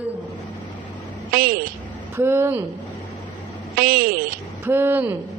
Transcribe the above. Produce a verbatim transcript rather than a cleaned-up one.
Bee. ผึ้ง Bee. ผึ้ง